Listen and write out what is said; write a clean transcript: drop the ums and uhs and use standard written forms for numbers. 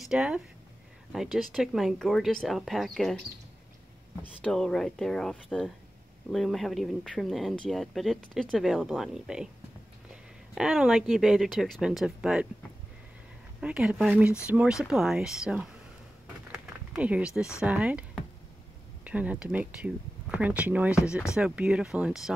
Stuff. I just took my gorgeous alpaca stole right there off the loom. I haven't even trimmed the ends yet, but it's available on eBay. I don't like eBay, they're too expensive, but I gotta buy me some more supplies, so hey, here's this side. Try not to make too crunchy noises. It's so beautiful and soft.